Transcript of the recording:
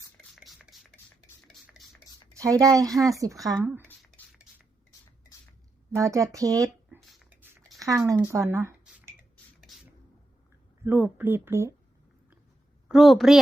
ใช้ได้ 50 ครั้ง เราจะเทสข้างหนึ่งก่อนเนาะ ลูบเรียบ รูปเรียบ